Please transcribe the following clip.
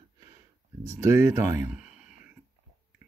It's daytime.